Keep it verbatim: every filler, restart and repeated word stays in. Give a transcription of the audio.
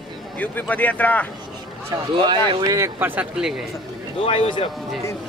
UP पदयात्रा। दो आए हुए, एक प्रसाद के लिए गए। दो आए हुए सिर्फ। जी।